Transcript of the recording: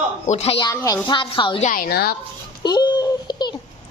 อุทยานแห่งชาติเขาใหญ่นะครับ